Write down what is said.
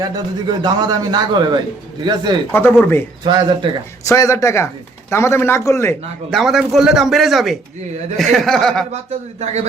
এটা যদি কেউ দামাদামি না করে ভাই, ঠিক আছে, কত পড়বে? 6000 টাকা। 6000 টাকা। দামাদামি না করলে? না করলে। দামাদামি করলে দাম বেড়ে যাবে। জি, এই বাচ্চা যদি থাকে।